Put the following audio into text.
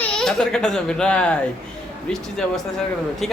সাঁতার কাটা যাবে, রাইট। বৃষ্টির যে অবস্থা, সাঁতার কাটা যাবে, ঠিক।